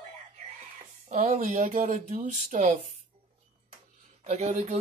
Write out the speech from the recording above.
Ollie, I gotta do stuff. I gotta go.